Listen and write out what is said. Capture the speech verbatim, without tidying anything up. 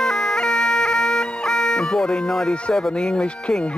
In fourteen ninety-seven, the English king